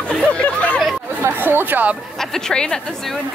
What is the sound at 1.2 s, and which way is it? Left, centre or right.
Chatter, right.